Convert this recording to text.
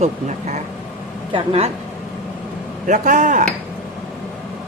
สุกนะคะ จากนั้น แล้วก็